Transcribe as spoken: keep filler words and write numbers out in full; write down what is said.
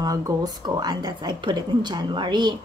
Mga goals ko, and that's I put it in January.